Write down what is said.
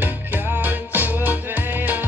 Got into a van.